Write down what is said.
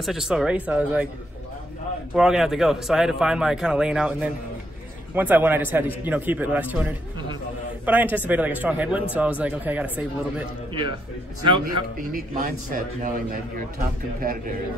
Such a slow race, I was like, we're all gonna have to go. So I had to find my kind of lane out, and then once I won, I just had to, you know, keep it the last 200. But I anticipated like a strong headwind, so I was like, okay, I gotta save a little bit. Yeah. It's a unique mindset knowing that your top competitor